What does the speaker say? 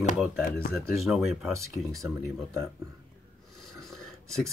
About that is that there's no way of prosecuting somebody about that. 6.